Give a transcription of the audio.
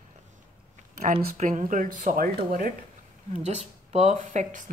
And sprinkled salt over it. Just perfect.